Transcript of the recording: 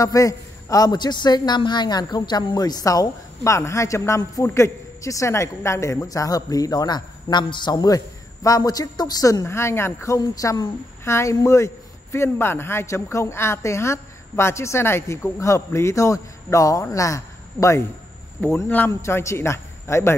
Ve. Một chiếc CX-5 2016 bản 2.5 full kịch. Chiếc xe này cũng đang để mức giá hợp lý đó là 560. Và một chiếc Tucson 2020 phiên bản 2.0 ATH. Và chiếc xe này thì cũng hợp lý thôi, đó là 745 cho anh chị này. Đấy,